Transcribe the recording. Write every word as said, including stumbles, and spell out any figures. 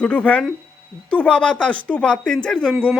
ছোট fan, Tuffah বাতাস, Tuffah, তিন চারজন ঘুম।